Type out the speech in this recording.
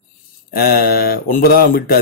9ஆம் வீட்டு.